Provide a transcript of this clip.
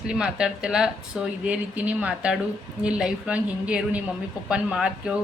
ಮಾತಾಡ್ತಿಲ್ಲ. ಸೊ ಇದೇ ರೀತಿ ನೀ ಮಾತಾಡು, ನೀ ಲೈಫ್ ಲಾಂಗ್ ಹಿಂಗೆ ಇರು, ನಿಮ್ಮ ಮಮ್ಮಿ ಪಪ್ಪನ ಮಾತು ಕೇಳು.